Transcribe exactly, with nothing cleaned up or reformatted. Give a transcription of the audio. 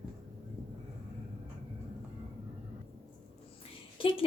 Kekle.